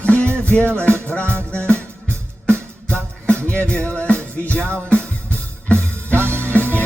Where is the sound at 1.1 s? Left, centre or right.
Left.